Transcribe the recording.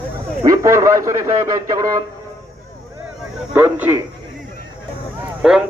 विपुल रायसोनी साहेब यांच्याकडून 200. ओम.